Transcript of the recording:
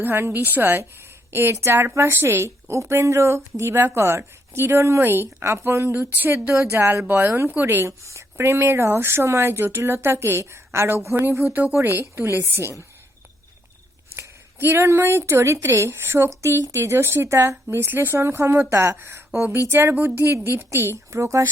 প্রধান বিষয়। এর চারপাশে উপেন্দ্র, দিবাকর, কিরণময়ী আপন দুচ্ছেদ্য জাল বয়ন করে প্রেমের রহস্যময় জটিলতাকে আরও ঘনীভূত করে তুলেছে। কিরণময়ীর চরিত্রে শক্তি, তেজস্বিতা, বিশ্লেষণ ক্ষমতা ও বিচার বুদ্ধির দীপ্তি প্রকাশ।